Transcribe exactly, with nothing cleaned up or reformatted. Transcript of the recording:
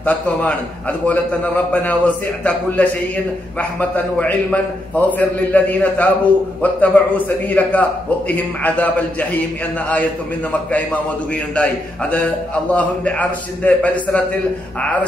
തത്വമാണ്. അതുപോലെ തന്നെ റബ്ബന വസിഅത കുല്ല ശൈഇൻ റഹ്മതൻ വഇൽമൻ ഫഗ്ഫിർ ലില്ലദീന താബു വത്തബഉ സബീലക വഖിഹിം അദാബൽ ജഹീം എന്ന ആയത്തും ഇന്ന് മക്ക ഇമാം ഓതുകയുണ്ടായി. അത് അള്ളാഹുവിന്റെ അർശിന്റെ പരിസരത്തിൽ.